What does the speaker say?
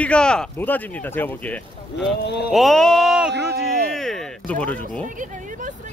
가 노다지입니다, 제가 보기에. 오, 그러지. 또 버려주고.